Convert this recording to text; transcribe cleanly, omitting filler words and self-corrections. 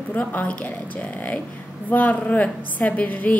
Bura A gələcək. Varlı, səbirli.